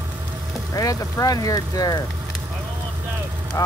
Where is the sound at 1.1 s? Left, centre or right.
Left.